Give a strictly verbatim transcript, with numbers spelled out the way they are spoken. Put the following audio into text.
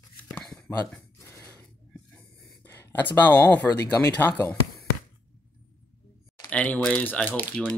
But that's about all for the Gummy Taco. Anyways, I hope you enjoyed.